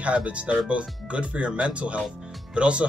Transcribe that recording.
Habits that are both good for your mental health, but also